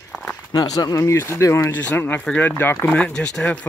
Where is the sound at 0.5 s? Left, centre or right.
Left.